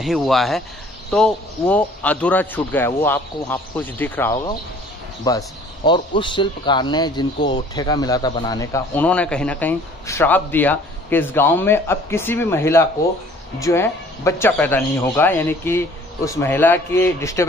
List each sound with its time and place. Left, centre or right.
0.0 s speech: centre